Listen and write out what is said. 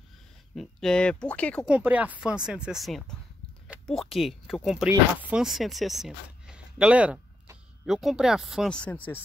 Por que que eu comprei a Fan 160? Por que que eu comprei a Fan 160? Galera, eu comprei a Fan 160.